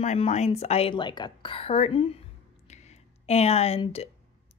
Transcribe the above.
My mind's eye like a curtain, and